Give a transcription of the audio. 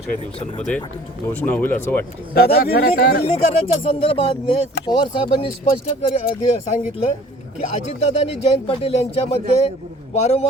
काही दिवसांमध्ये घोषणा होईल असं वाटतं. दादा, विलिनीकरणाच्या संदर्भात पवार साहेबांनी स्पष्ट सांगितलं की अजितदादा आणि जयंत पाटील यांच्यामध्ये वारंवार.